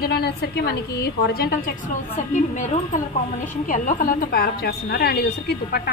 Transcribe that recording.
ఇందులో వచ్చేసరికి మనకి హారిజంటల్ చెక్స్ లో వచ్చేసరికి maroon colour combination కి ఎల్లో కలర్ తో ప్యారప్ చేస్తున్నారు. అండ్ ఇది వచ్చేసరికి దుపట్టా.